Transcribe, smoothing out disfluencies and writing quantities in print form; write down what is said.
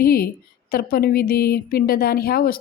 तर्पणविधी, पिंडदान ह्या वस्तू.